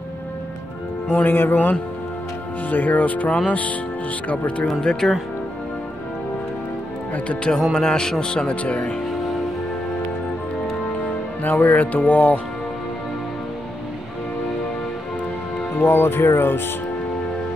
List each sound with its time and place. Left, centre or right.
1.1 s speech: left
5.0 s speech: centre
7.2 s speech: left
11.4 s speech: left
15.8 s speech: left